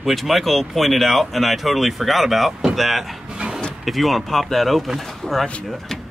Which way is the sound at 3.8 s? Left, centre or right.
Centre.